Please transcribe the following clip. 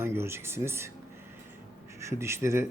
Göreceksiniz. Şu dişleri.